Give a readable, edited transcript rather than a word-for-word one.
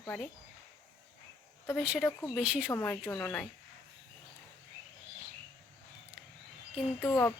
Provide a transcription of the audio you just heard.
পারে, তবে সেটা খুব বেশি সময়ের জন্য নয়। কিন্তু।